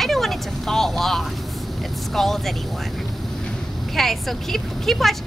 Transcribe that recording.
I don't want it to fall off and scald anyone. Okay, so keep watch.